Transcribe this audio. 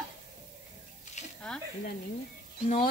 ¿Ah? ¿Y la niña? No.